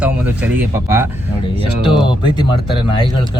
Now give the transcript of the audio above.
ತಗೊಂಬಂದು ಚಳಿಗೆ ಪಾಪ. ನೋಡಿ, ಎಷ್ಟು ಪ್ರೀತಿ ಮಾಡ್ತಾರೆ ನಾಯಿಗಳ.